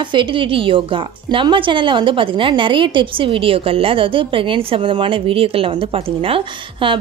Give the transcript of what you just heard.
Fertility yoga. நம்ம சேனலில் வந்து பார்த்திங்கன்னா நிறைய டிப்ஸ் வீடியோக்களில், அதாவது ப்ரெக்னென்சி சம்மந்தமான வீடியோக்களில் வந்து பார்த்திங்கன்னா.